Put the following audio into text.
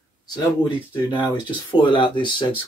So now what we need to do now is just foil out this